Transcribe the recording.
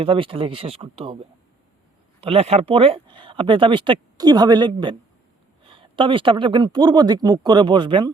তাবিজটা লিখে শেষ করতে হবে। তো লেখার পরে আপনি তাবিজটা কিভাবে লিখবেন? তাবিজটা আপনি লিখবেন পূর্ব দিক মুখ করে বসবেন।